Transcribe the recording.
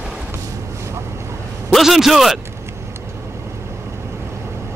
Listen to it!